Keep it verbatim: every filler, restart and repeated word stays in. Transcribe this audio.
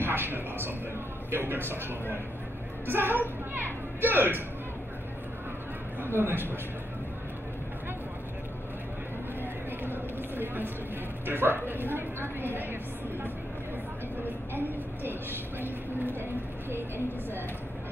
Passionate about something, it will go such a long way. Does that help? Yeah. Good. And the next question. I'm gonna make a little bit of a silly question here. Go for it. The amount of anime that you've seen, if there was any dish, any food, any cake, any dessert.